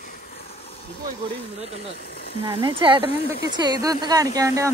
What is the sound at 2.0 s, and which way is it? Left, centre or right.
Speech, left.